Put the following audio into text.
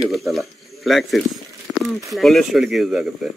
ಗೊತ್ತಲ್ಲ, flax seeds ಕೊಲೆಸ್ಟ್ರಾಲ್ಗೆ use ಆಗುತ್ತೆ.